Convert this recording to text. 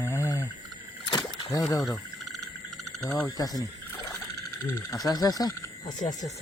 হ্যাঁ, দাও দাও দাও দাও, ইটা আছে নি? আছে আছে আছে। আছে আছে আছে।